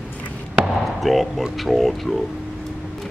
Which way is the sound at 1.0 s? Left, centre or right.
Centre.